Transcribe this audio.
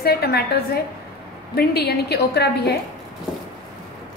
है, टमाटोज है, भिंडी यानी कि ओकरा भी है।